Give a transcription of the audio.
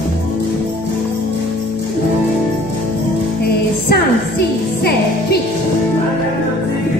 Et 5, 6, 7, 8.